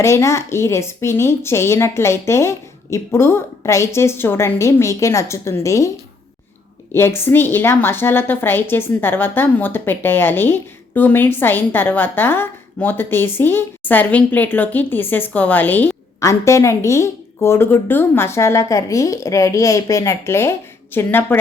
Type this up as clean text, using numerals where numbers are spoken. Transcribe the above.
ఎవరైనా ఈ రెసిపీని చేయనట్లయితే ఇప్పుడు ట్రై చేసి చూడండి, మీకే నచ్చుతుంది. ఎగ్స్ని ఇలా మసాలాతో ఫ్రై చేసిన తర్వాత మూత పెట్టేయాలి. 2 మినిట్స్ అయిన తర్వాత మూత తీసి సర్వింగ్ ప్లేట్లోకి తీసేసుకోవాలి. అంతేనండి, కోడిగుడ్డు మసాలా కర్రీ రెడీ అయిపోయినట్లే. చిన్నప్పుడు.